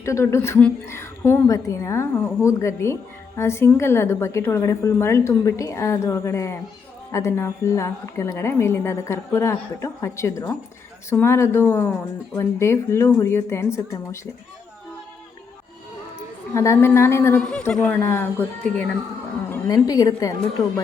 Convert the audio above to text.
ಇಷ್ಟು ದೊಡ್ಡದು ಹೂಂಬತ್ತಿನ ಹೂದ್ಗಡ್ಡಿ ಸಿಂಗಲ್ ಅದು ಬಕೆಟ್ ಒಳಗಡೆ ಫುಲ್ ಮರಳು ತುಂಬಿಟ್ಟು ಅದರೊಳಗಡೆ ಅದನ್ನು ಫುಲ್ ಹಾಕ್ಬಿಟ್ಟು ಕೆಳಗಡೆ ಮೇಲಿಂದ ಅದು ಕರ್ಪೂರ ಹಾಕ್ಬಿಟ್ಟು ಹಚ್ಚಿದ್ರು. ಸುಮಾರು ಅದು ಒಂದು ಡೇ ಫುಲ್ಲು ಹುರಿಯುತ್ತೆ ಅನಿಸುತ್ತೆ ಮೋಸ್ಟ್ಲಿ. ಅದಾದಮೇಲೆ ನಾನೇನಾದ್ರು ತೊಗೊಳ್ಳೋಣ ಗೊತ್ತಿಗೆ ನಮ್ಮ ನೆನಪಿಗಿರುತ್ತೆ ಅಂದ್ಬಿಟ್ಟು.